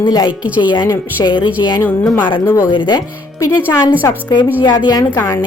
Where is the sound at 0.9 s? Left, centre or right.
Left.